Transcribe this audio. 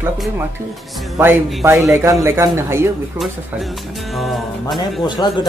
गस्लाखौलाय माथो बायलाय गानलाय गाननो हायो बेफोरबायसा सानो। माने गस्ला गोदान।